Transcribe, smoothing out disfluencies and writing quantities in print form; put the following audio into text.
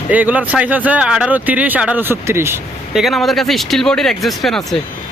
এগুলোর সাইজ আছে 18-30, 18-36। এখানে আমাদের কাছে স্টিল বডির এক্সস্ট ফ্যান আছে।